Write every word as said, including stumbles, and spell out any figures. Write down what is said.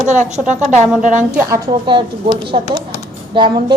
হাজার একশো টাকা ডায়মন্ডের আংটি, আঠেরো ক্যারেট গোল্ডের সাথে ডায়মন্ডের।